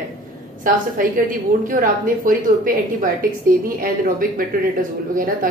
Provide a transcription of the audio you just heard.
साफ सफाई कर दी वूंड की और आपने फौरी तौर पे एंटीबायोटिक्स दे दी, एनारोबिक मेट्रोनिडाजोल वगैरह।